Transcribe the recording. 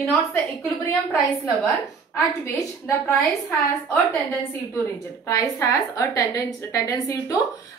Denotes the equilibrium price level at which the price has a tendency to reach it. Price has a tendency to